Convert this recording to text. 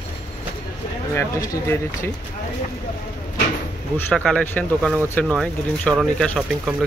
আমি অ্যাড্রেসটি দিয়ে দিচ্ছি। বুশরা কালেকশন, দোকান হচ্ছে 9, green Swarnika shopping complex.